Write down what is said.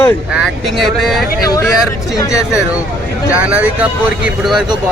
Acting అయితే ఎన్టీఆర్ చించేశారు. జాహ్నవి కపూర్ కి ఇప్పటి వరకు.